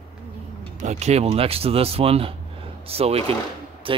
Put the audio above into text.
A cable next to this one so we can take